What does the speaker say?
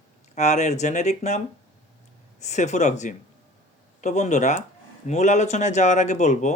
আর এর জেনেরিক নাম সেফুরক্সিম। তো বন্ধুরা, মূল আলোচনায় যাওয়ার আগে বলবো,